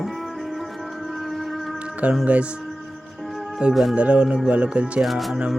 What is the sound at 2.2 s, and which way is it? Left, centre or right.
Speech, right.